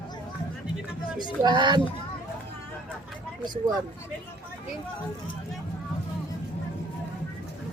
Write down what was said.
This one. This one.